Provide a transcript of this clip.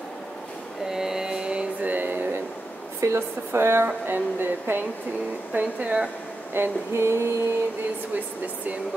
He's a philosopher and a painter, and he deals with the symbol.